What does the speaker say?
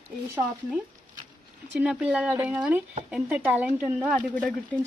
ఈ షాప్ని. చిన్న పిల్లగాడైనా కానీ ఎంత టాలెంట్ ఉందో అది కూడా గుర్తించు.